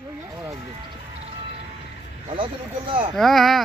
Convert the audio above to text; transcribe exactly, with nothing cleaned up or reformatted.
ভালো আছেন উজ্জ্বল দা? হ্যাঁ হ্যাঁ।